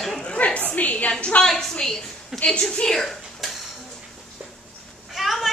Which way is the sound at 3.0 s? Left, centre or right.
Centre.